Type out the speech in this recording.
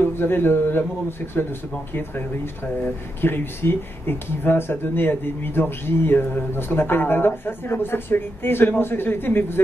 Vous avez l'amour homosexuel de ce banquier très riche, qui réussit et qui va s'adonner à des nuits d'orgie dans ce qu'on appelle les bals. Ça c'est l'homosexualité. C'est l'homosexualité, mais vous